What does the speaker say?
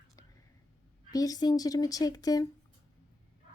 Bir zincirimi çektim.